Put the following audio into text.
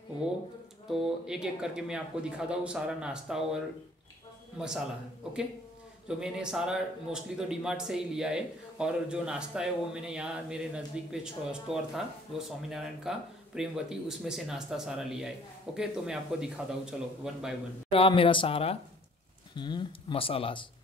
वो तो एक एक करके मैं आपको दिखाता हूँ सारा नाश्ता और मसाला। ओके, जो मैंने सारा मोस्टली तो डीमार्ट से ही लिया है, और जो नाश्ता है वो मैंने यहाँ मेरे नज़दीक पे स्टोर था जो स्वामीनारायण का प्रेमवती, उसमें से नाश्ता सारा लिया है। ओके, तो मैं आपको दिखाता हूँ, चलो one by one. रहा मेरा सारा मसाला।